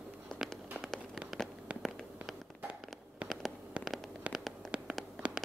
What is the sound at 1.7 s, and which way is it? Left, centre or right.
Fireworks, centre.